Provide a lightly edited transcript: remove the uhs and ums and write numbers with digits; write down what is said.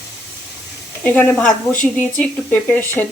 এখানে ভাত বসিয়ে দিয়েছি, একটু পেঁপে সেদ্ধ।